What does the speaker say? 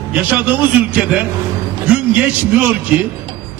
Yaşadığımız ülkede gün geçmiyor ki.